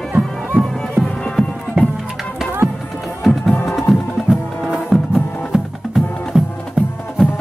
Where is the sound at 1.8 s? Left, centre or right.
Centre.